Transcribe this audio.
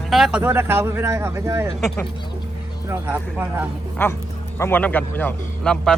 ขอโทษนะครับพูดไม่ได้ครับไม่ใช่ พี่น้องครับพี่พ่อครับ เอ้ามามวนน้ำกันพี่น้องลำไป